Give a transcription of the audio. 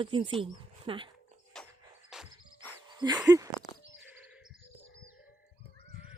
จริงๆนะ